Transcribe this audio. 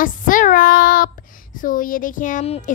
Syrup. सो ये देखिए हम।